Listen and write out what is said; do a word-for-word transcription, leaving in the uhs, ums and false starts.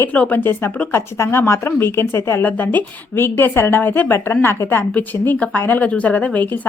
గేట్లు ఓపెన్ చేసినప్పుడు ఖచ్చితంగా మాత్రం వీకెండ్స్ అయితే వెళ్ళొద్దండి, వీక్ డేస్ వెళ్ళడం అయితే బెటర్ అని నాకైతే అనిపించింది. ఇంకా ఫైనల్గా చూసారు కదా, వెహికల్స్.